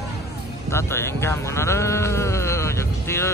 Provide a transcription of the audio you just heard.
Ta tới anh gam của nó đó,